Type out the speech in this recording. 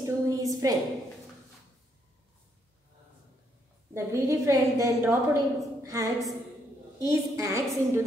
To his friend. The greedy friend then dropped his axe into